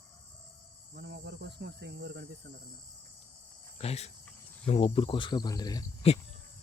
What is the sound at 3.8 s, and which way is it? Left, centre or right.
Speech, left.